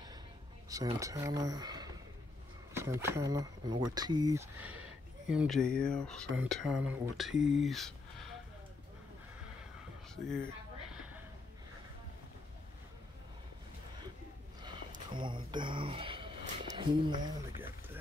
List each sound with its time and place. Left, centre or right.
0.7 s speech: centre
10.1 s speech: centre
14.6 s a sound: centre